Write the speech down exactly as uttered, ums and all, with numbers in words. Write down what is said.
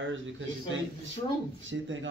Just Because she think the truth. She think.